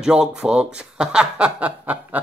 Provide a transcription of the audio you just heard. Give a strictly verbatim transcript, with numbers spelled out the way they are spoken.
Joke, folks.